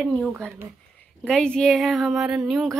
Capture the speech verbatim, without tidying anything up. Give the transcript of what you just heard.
New घर में। Guys ये है हमारा न्यू घर।